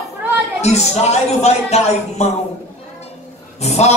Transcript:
E Jairo vai dar, irmão.